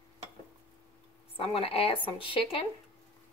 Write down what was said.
So I'm going to add some chicken.